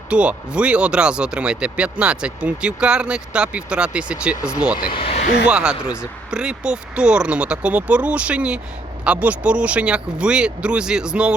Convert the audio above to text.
То ви одразу отримаєте 15 пунктів карних та 1500 злотих. Увага, друзі! При повторному такому порушенні або ж порушеннях ви, друзі, знову